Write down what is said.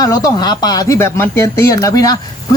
เราต้องหาป่าที่แบบมันเตียนๆนะพี่นะ